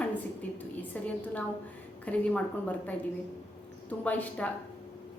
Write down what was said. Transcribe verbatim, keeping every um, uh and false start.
ಹಣ್ಣು ಸಿಗ್ತಿತ್ತು. ಈ ಸರಿ ಅಂತೂ ನಾವು ಖರೀದಿ ಮಾಡ್ಕೊಂಡು ಬರ್ತಾ ಇದ್ದೀವಿ. ತುಂಬ ಇಷ್ಟ.